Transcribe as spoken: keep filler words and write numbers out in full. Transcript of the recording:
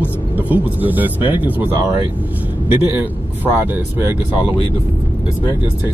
The food was good. The asparagus was all right. They didn't fry the asparagus all the way. The asparagus tasted